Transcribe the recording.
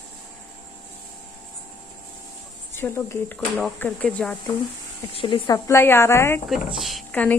चलो गेट को लॉक करके जाती हूँ। एक्चुअली सप्लाई आ रहा है, कुछ कनेक्ट।